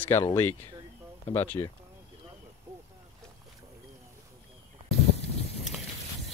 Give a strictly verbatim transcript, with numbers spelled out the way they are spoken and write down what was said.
It's got a leak. How about you?